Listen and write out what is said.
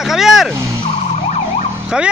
¡Javier! ¡Javier!